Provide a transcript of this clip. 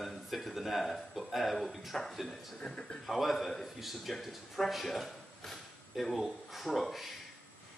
Thicker than air, but air will be trapped in it. However, if you subject it to pressure, it will crush.